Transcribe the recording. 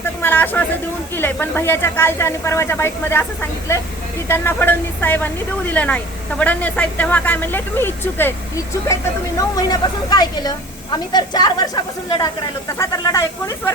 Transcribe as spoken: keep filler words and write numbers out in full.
तर तुम्हाला आश्वासन देऊन केलंय, पण भैयाच्या कालच्या आणि परवाच्या बाईटमध्ये असं सांगितलंय की त्यांना फडणवीस साहेबांनी देऊ दिलं नाही. तर फडणवीस साहेब तेव्हा काय म्हणले की मी इच्छुक आहे. इच्छुक आहे तर तुम्ही नऊ महिन्यापासून काय केलं? आम्ही तर चार वर्षापासून लढा करायलो. तसा तर लढा एकोणीस वर्ष.